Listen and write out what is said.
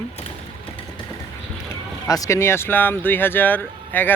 আজকে নিয়ে আসলাম 2011।